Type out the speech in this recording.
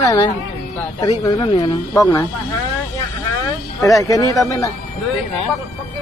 Anai, anai. Rĭ anai, anai, ƀơ̆ng anai. Rai kơ anai ta mĭn anai.